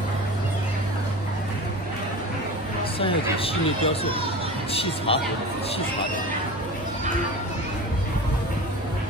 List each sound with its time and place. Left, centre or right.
3.0 s speech: centre
4.0 s speech: centre
4.7 s speech: centre